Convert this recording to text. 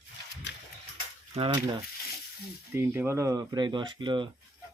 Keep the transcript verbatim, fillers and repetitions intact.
নারায়ণদা, তিনটে বলো প্রায় দশ কিলো।